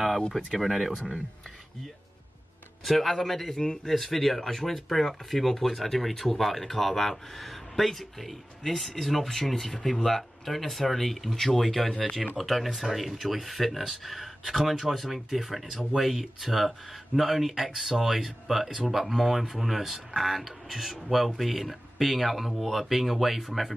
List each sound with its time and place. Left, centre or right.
0.3 s speech: centre
2.8 s speech: centre
3.5 s speech: left
3.8 s speech: centre